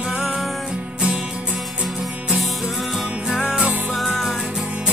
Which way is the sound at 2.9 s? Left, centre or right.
Centre.